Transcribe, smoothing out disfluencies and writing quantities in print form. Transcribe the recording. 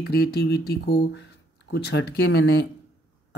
Creativity को कुछ हटके मैंने।